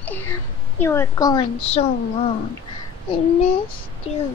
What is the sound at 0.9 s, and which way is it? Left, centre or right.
A child's voice, left.